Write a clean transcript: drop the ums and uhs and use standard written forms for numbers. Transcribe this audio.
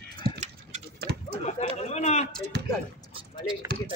Dalawa na. Kaibigan. Mali, hindi kita.